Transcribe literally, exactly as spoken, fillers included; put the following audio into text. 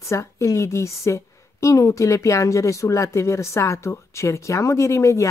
E gli disse: Inutile piangere sul latte versato, cerchiamo di rimediare.